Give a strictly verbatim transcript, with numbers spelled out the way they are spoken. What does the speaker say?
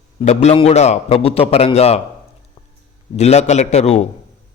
డబ్బులను కూడా ప్రభుత్వ పరంగా జిల్లా కలెక్టరు.